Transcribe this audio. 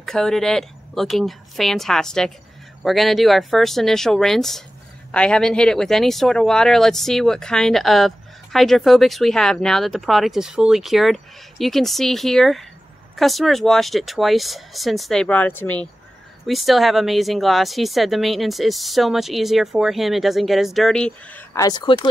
Coated it, looking fantastic. We're gonna do our first initial rinse. I haven't hit it with any sort of water. Let's see what kind of hydrophobics we have now that the product is fully cured. You can see here, customers washed it twice since they brought it to me. We still have amazing gloss. He said the maintenance is so much easier for him. It doesn't get as dirty as quickly.